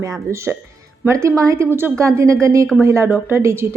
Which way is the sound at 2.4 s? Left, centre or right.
Right.